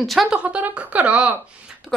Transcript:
ちゃんと働くから。だか